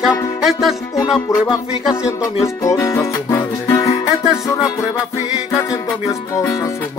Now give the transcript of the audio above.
Esta es una prueba fija siendo mi esposa su madre. Esta es una prueba fija siendo mi esposa su madre.